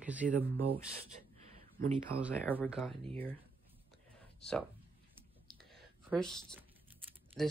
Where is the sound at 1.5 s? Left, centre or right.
Right.